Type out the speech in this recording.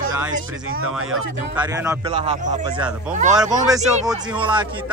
Já esse presentão aí, ó. Tem um carinho enorme pela Rafa, rapaziada. Vambora, vamos ver se eu vou desenrolar aqui, tá?